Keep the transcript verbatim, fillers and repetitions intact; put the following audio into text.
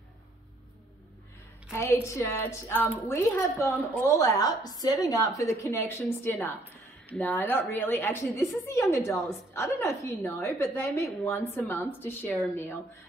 Hey church, um, we have gone all out setting up for the Connections dinner. No, not really. Actually, this is the young adults. I don't know if you know, but they meet once a month to share a meal.